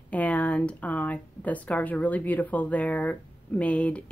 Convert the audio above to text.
And the scarves are really beautiful. They're made